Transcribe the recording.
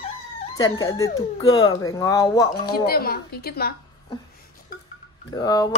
Jan gak ada duga, be ngowok-ngowok. Gigit, mah, gigit, mah. Ngowok.